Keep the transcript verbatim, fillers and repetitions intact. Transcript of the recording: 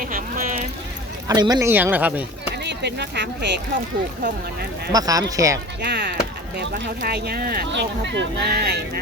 หำมา อันนี้มันอีหยังนะครับนี่ อันนี้เป็นมะขามแขกท่องผูกท่องอันนั้นนะ มะขามแขก จ้าแบบว่าเขาทายยากท่องเขาผูกง่ายนะ